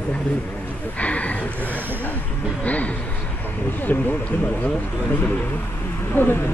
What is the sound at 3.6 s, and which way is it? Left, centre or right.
Speech, left.